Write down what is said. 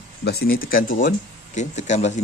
Belah sini tekan turun. Okey, tekan belah sini.